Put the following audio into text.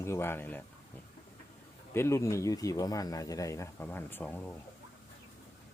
คือว่านี่แหละนี่ เป็ดรุ่นนี้อยู่ที่ประมาณน่าจะได้นะประมาณ2 โล